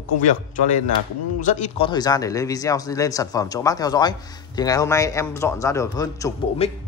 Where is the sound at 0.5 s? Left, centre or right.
Centre.